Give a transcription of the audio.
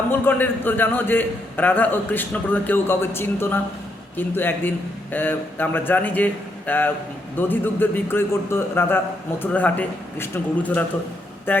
তাম্বুলখণ্ডের তো জানো যে রাধা ও কৃষ্ণ প্রথমে কেউ কাউকে চিনত না, কিন্তু একদিন আমরা জানি যে দধি দুগ্ধের বিক্রয় করতো রাধা মথুরার হাটে, কৃষ্ণ গরু চড়াতো। তা।